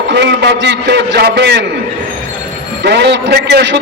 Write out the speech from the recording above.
দখলবাজিতে যাবেন, দল থেকে।